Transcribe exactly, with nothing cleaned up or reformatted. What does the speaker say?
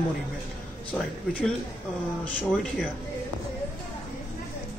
More email. So right, which will uh, show it here.